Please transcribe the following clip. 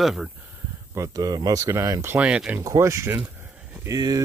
Severed. But the muscadine plant in question is